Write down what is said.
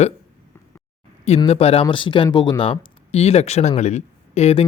ഇന്ന് പരാമർശിക്കാൻ പോകുന്ന ഈ ലക്ഷണങ്ങളിൽ ഏതെങ്കിലും.